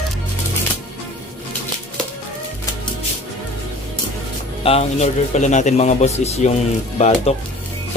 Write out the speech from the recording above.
Ang in-order pala natin mga boss is yung batok.